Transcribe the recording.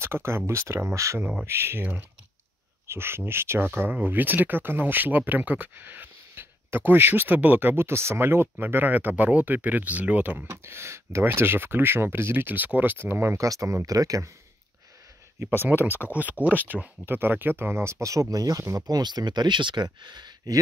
Какая быстрая машина вообще. Слушай, ништяк, а? Вы видели, как она ушла? Прям как... Такое чувство было, как будто самолет набирает обороты перед взлетом. Давайте же включим определитель скорости на моем кастомном треке. И посмотрим, с какой скоростью вот эта ракета, она способна ехать. Она полностью металлическая.